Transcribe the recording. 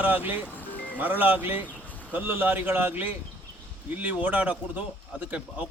ಆಗಲಿ, ಮರಳಾಗಲಿ, ಕಲ್ಲು ಲಾರಿಗಳಾಗಲಿ ಇಲ್ಲಿ ಓಡಾಡಕೂಡ್ದು. ಅದಕ್ಕೆ.